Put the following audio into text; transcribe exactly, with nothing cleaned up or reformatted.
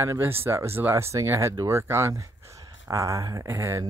Cannabis, that was the last thing I had to work on. Uh, and